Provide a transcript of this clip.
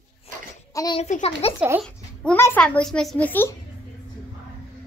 And then if we come this way, we might find Moose, Moose, Moosey.